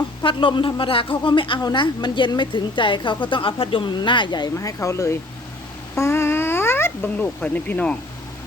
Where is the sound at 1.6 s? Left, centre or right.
Left.